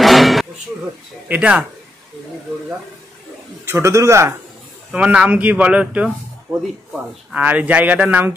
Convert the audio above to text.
প্রচুর হচ্ছে। এটা ছোট দুর্গা। তোমার নাম কি বলো একটু? প্রদীপ পাল। আর জায়গাটার নাম?